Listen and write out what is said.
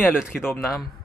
Mielőtt kidobnám.